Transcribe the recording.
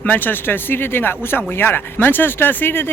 Manchester City အသင်းကဦးဆောင်ခွင့်ရတာ။ Manchester City။